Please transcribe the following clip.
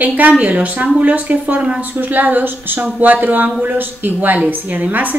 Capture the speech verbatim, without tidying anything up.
En cambio, los ángulos que forman sus lados son cuatro ángulos iguales y además